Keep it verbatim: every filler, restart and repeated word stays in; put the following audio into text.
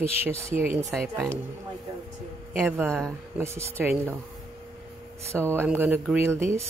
Fishes here in Saipan. Eva, my sister-in-law. So I'm gonna grill this.